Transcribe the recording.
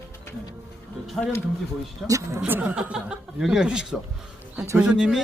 네. 저 촬영 금지 보이시죠? 네. 자, 여기가 휴식소. 교수님이.